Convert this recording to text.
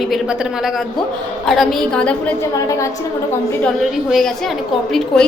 বেলপাতার মালা গাঁথবো। আর আমি এই গাঁদা ফুলের যে মালাটা গাঁথছিলাম ওটা কমপ্লিট অলরেডি হয়ে গেছে, মানে কমপ্লিট করেই।